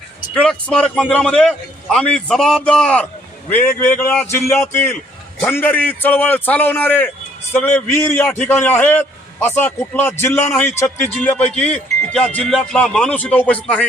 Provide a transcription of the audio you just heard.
टिळक स्मारक मंदिरामध्ये आम्ही जबाबदार वेगवेगळ्या जिल्ह्यातील धनगरी चळवळ चालवणारे सगळे वीर या ठिकाणी आहेत. असा कुठला जिल्हा नाही 36 जिल्ह्यापैकी की त्या जिल्ह्यातला माणूस इथं उपस्थित नाही.